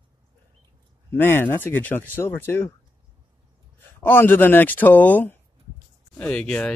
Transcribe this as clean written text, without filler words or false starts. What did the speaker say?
Man, that's a good chunk of silver too. On to the next hole. Hey guys.